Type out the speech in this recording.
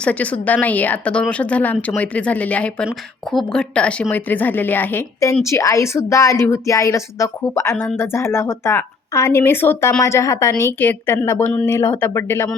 दिवसाची सुद्धा नाही आहे. आता 2 वर्षात झालं आमची मैत्री झालेली आहे, पण खूप घट्ट अशी मैत्री झालेली आहे. त्यांची आईसुद्धा आली होती. आईला सुद्धा खूप आनंद झाला होता आणि मी स्वतः माझ्या हाताने केक त्यांना बनवून नेला होता बड्डेला म्हणून.